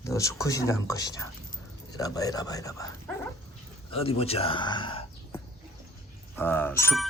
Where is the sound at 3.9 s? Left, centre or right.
Centre.